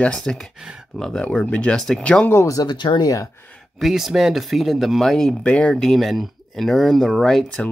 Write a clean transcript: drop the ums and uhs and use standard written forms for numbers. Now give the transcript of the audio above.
Majestic, I love that word, majestic, jungles of Eternia, Beastman defeated the mighty bear demon and earned the right to